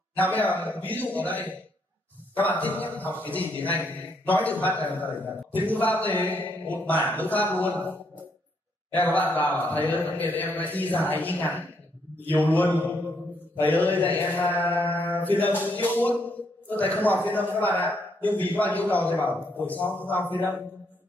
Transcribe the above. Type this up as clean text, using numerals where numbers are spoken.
Nào bây giờ ví dụ ở đây các bạn thích nhé, học cái gì tiếng Anh nói được phát là thầy thì ngữ pháp thì một mảng ngữ pháp luôn. Em các bạn bảo thầy ơi, đặc biệt em là y dài y ngắn, nhiều luôn. Thầy ơi dạy em phiên âm, yêu luôn. Tôi thầy không học phiên âm các bạn ạ, nhưng vì các bạn yêu cầu thầy bảo buổi sau không học phiên âm.